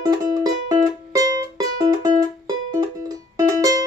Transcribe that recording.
(no speech)